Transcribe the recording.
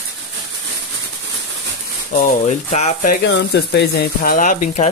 Ó, ele tá pegando seus presentes, vai lá brincar.